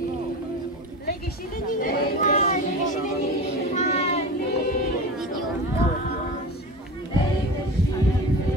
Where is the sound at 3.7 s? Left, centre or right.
Centre.